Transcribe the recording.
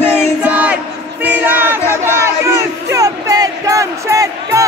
Inside, you stupid dumb shit, go!